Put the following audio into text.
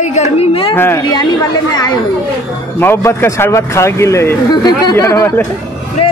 गर्मी में बिरयानी वाले में आए हुए। मोहब्बत का शरबत खा के लिए। বলে।